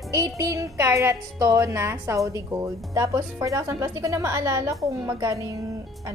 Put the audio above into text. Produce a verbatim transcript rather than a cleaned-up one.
eighteen carats to na Saudi gold. Tapos, four thousand plus. Di ko na maalala kung magkano yung